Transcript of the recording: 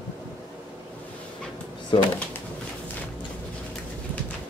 So.